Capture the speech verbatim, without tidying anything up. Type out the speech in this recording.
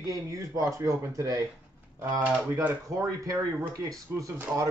Game used box we opened today. Uh, we got a Corey Perry rookie exclusives auto.